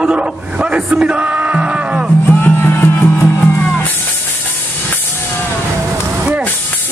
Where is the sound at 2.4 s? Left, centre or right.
Left.